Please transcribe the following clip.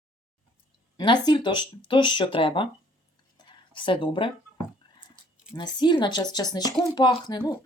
На сіль то, що треба. Все добре. На сіль, на часничком пахне. Ну,